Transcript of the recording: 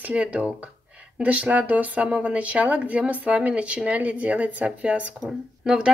Следок. Дошла до самого начала, где мы с вами начинали делать обвязку. Но в